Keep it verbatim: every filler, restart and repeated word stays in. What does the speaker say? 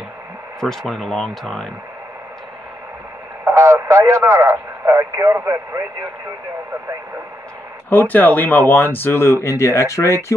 First one in a long time. Uh, sayonara, uh, Q R Z, Radio two Delta Tango. Hotel Lima one Zulu India X-ray, Q.